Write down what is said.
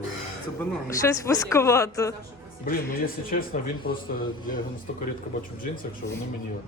Це банан. Щось вузьковато. Блін, ну якщо чесно, він просто, я його настільки рідко бачу в джинсах, що воно мені.